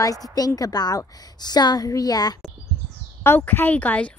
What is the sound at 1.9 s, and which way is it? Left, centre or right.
Speech, left.